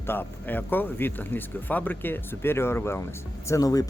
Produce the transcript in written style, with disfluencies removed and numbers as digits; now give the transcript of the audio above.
Tab Eco від англійської фабрики Superior Wellness. Це новий